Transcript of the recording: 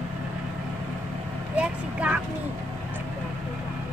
They actually got me.